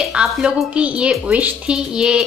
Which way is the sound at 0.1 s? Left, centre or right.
Centre.